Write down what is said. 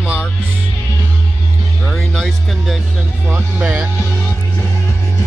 Marks. Very nice condition, front and back.